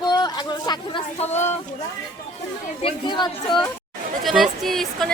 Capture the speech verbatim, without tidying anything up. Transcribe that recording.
এখন চাকরি মাছ খাবো, দেখতেই পাচ্ছ। তো চলে এসেছি ইস্কনে।